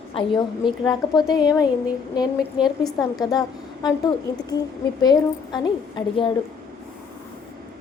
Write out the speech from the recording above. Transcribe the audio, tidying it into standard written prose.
అయ్యో, మీకు రాకపోతే ఏమైంది, నేను మీకు నేర్పిస్తాను కదా అంటూ ఇంతకీ మీ పేరు అని అడిగాడు.